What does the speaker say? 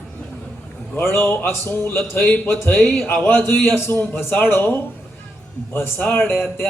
गळो आसूं लथय पथय, आवाजूय आसूं भसाडो, भसाड्या त्या.